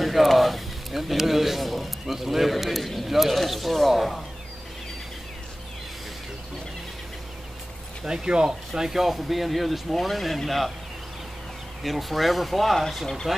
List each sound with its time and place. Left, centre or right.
0.0 s a sound: centre
2.1 s speech: centre
8.0 s speech: right; by 10.7 s centre
11.8 s speech: centre